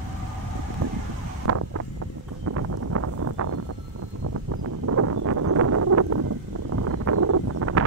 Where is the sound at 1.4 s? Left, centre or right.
Right.